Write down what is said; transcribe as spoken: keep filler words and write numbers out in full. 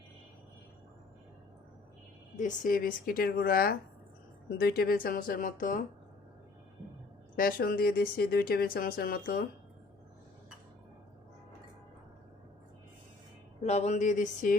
দিচ্ছি বিস্কিটের গুঁড়া দুই টেবিল চামচের মতো, বেসন দিয়ে দিচ্ছি দুই টেবিল চামচের মতো, লবণ দিয়ে দিচ্ছি।